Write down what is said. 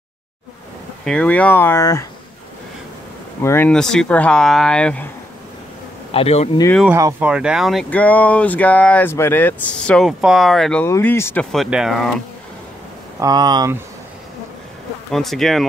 Here we are. We're in the Superhive. I don't know how far down it goes, guys, but it's so far at least a foot down. Once again,